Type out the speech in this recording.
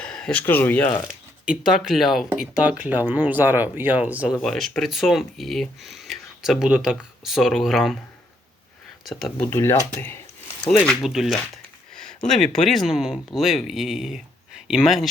Я ж кажу, я і так ляв, і так ляв. Ну, зараз я заливаю шприцом, і це буде так 40 грам. Це так буду ляти. Лив і буду ляти. Лив і по-різному, лив і менше.